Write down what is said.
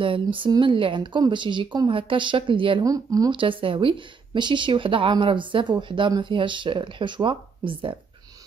المسمن اللي عندكم باش يجيكم هكا الشكل ديالهم متساوي، ماشي شي وحده عامرة بزاف وحده ما فيهاش الحشوه بزاف.